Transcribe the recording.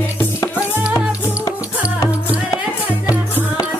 ओ भूखा मरेगा जहान।